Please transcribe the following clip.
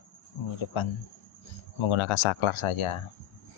Ini depan menggunakan saklar saja.